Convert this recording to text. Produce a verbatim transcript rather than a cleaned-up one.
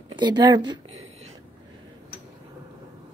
The Barb.